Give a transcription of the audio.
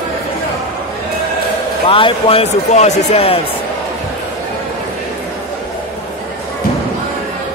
5 points to 4, she serves.